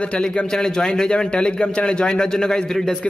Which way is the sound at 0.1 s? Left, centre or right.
Centre.